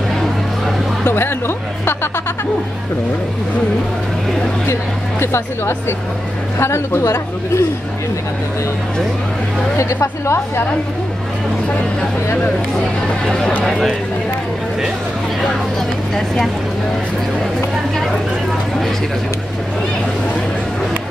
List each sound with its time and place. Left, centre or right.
1.0 s speech: left
5.2 s a woman's voice: left
10.2 s speech: left
13.7 s speech: centre